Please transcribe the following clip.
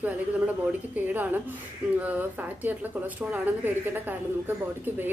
അല്ലെങ്കിൽ നമ്മുടെ ബോഡിക്ക് കേടാണ്, ഫാറ്റി ആയിട്ടുള്ള കൊളസ്ട്രോൾ ആണെന്ന് പേടിക്കേണ്ട കാര്യം. നമുക്ക് ബോഡിക്ക്.